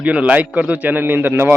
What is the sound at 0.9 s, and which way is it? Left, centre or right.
Speech, right.